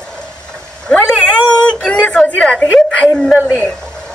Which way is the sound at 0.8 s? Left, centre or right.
Centre.